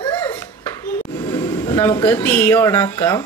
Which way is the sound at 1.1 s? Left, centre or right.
Centre.